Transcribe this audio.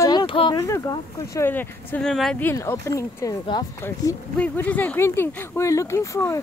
Look, there's a golf course right there, so there might be an opening to the golf course. Wait, what is that green thing? We're looking for.